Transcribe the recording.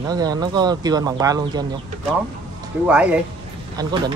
Nó có kêu anh bằng ba luôn cho anh không? Có. Kêu hoài vậy? Anh có định.